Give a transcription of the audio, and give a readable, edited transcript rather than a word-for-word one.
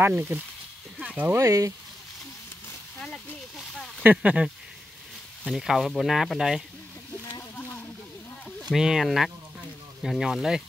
านนี่ก็ โอ้ย อันนี้ข้าวบ่หนาปานใด แม่น หนัก หย่อนๆ เลย